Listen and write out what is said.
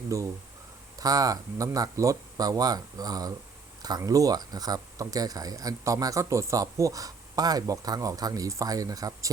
ดู ถ้าน้ำหนักลดแปลว่า ถังรั่วนะครับ ต้องแก้ไข อันต่อมาก็ตรวจสอบพวกป้ายบอกทางออกทางหนีไฟนะครับ